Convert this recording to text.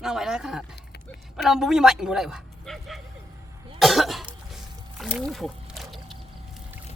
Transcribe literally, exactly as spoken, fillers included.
งาไม้ได้ขนาด มันเอาบุมีไม้บ่ได้วะ โอ้โห